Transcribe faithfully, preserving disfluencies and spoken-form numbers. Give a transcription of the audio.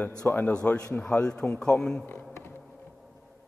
Zu einer solchen Haltung kommen.